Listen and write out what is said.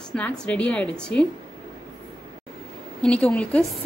Snacks ready ஆயிடுச்சு. இன்றைக்கி உங்களுக்கு.